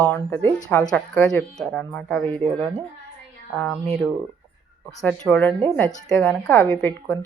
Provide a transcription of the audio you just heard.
బాగుంటుంది, చాలా చక్కగా చెప్తారనమాట ఆ వీడియోలోని. మీరు ఒకసారి చూడండి, నచ్చితే కనుక అవి పెట్టుకొని.